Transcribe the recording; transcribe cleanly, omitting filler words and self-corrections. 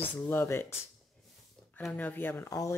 Just love it. I don't know if you have an